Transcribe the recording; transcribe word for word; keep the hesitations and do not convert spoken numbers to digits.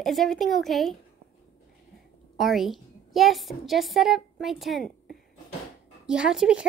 Is everything okay? Ari. Yes, just set up my tent. You have to be careful.